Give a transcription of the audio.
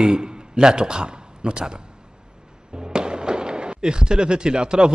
لا تقهر. نتابع. اختلفت الأطراف.